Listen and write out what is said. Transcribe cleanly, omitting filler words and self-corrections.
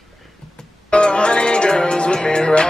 100 girls with me.